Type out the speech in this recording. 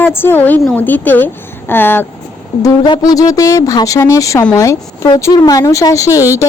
আছে ওই নদীতে দুর্গাপুজোতে ভাসানের সময় প্রচুর মানুষ আসে। এইটা।